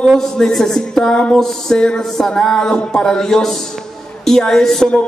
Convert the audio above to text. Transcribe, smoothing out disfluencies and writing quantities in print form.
Todos necesitamos ser sanados para Dios y a eso hemos